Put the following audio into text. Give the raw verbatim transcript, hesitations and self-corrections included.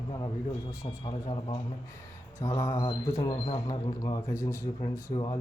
నా వీడియోలు చూస్తున్నారు, చాలా చాలా బాగున్నాయి, చాలా అద్భుతంగా ఉంటున్నాయి అంటున్నారు. ఇంకా మా కజిన్స్, ఫ్రెండ్స్ వాళ్ళు.